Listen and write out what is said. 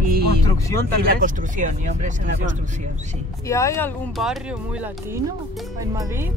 Construcción, tal vez. Y la construcción, y hombres en la construcción, sí. ¿Y hay algún barrio muy latino en Madrid?